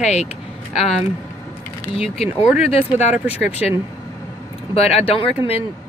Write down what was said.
Take. You can order this without a prescription, but I don't recommend.